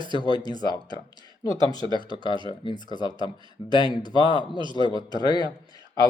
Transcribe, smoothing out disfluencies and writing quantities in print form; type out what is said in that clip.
Сьогодні-завтра. Ну, там ще дехто каже, він сказав там день-два, можливо, три.